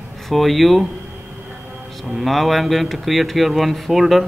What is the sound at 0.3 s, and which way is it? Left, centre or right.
Speech, centre.